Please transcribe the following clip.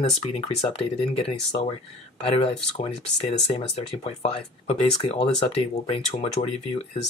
The speed increase update, it didn't get any slower. Battery life is going to stay the same as 13.5, but basically all this update will bring to a majority of you is